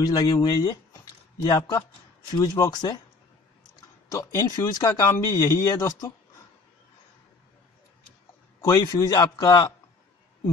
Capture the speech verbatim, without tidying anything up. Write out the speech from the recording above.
लगे हुए हैं। ये ये आपका फ्यूज बॉक्स है। तो इन फ्यूज का काम भी यही है दोस्तों। कोई फ्यूज आपका।